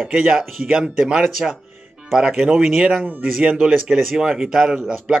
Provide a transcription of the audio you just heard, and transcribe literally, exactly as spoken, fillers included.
Aquella gigante marcha para que no vinieran, diciéndoles que les iban a quitar las placas.